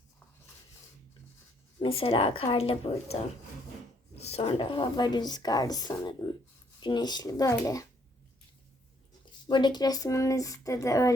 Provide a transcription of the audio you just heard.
Mesela karlı burada. Sonra hava rüzgarlı sanırım. Güneşli böyle. Buradaki resmimizde de öyle.